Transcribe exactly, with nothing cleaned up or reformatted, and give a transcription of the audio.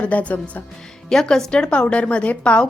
अर्धा चमचा. या कस्टर्ड पावडरमध्ये पाव.